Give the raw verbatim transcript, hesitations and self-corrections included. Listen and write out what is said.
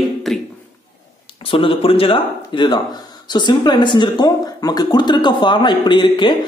three. சொன்னது புரிஞ்சதா? இதுதான். ஸோ சிம்பிளா என்ன செஞ்சிருக்கோம், நமக்கு கொடுத்திருக்க ஃபார்முலா இப்படி இருக்கு.